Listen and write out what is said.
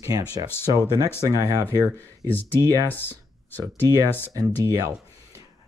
Camshafts. So the next thing I have here is DS, so DS and DL.